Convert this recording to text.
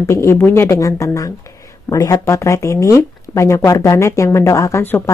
Ibunya dengan tenang. Melihat potret ini, banyak warganet yang mendoakan supaya